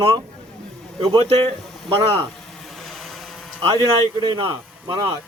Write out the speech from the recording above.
ఇకపోతే మన ఆదినాయకుడైన మన